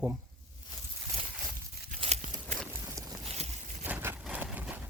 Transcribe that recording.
ผม